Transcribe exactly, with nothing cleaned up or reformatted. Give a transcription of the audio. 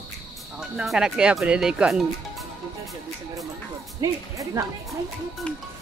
Kanak kaya pa dili kon. Ni, Na.